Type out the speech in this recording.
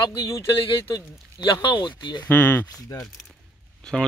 आपकी यूं चली गई तो यहाँ होती है दर्द। समझ।